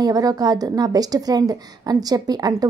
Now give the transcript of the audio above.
ఎవరో కాదు, నా బెస్ట్ ఫ్రెండ్ అని చెప్పి అంటూ.